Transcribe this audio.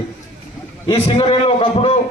ఈ సింగరేణిలో ఒకప్పుడు